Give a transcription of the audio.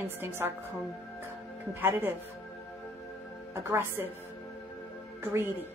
Instincts are competitive, aggressive, greedy.